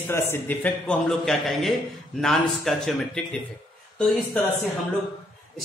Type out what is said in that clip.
तरह से डिफेक्ट को हम लोग क्या कहेंगे, non stoichiometric defect. तो इस तरह से हम लोग।